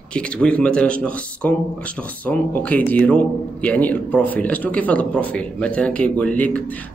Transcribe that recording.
كيكتبوا لك مثلا شنو خصكم، شنو خصهم، وكيديروا يعني ال profil. اشنو كيف هذا ال profil؟ مثلا كيقول لك.